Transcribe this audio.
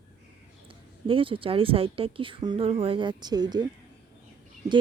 দেখেছো চারি সাইডটা কি সুন্দর হয়ে যাচ্ছে। এই যে।